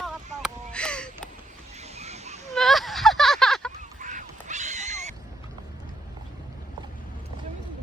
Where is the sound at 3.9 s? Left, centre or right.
Right.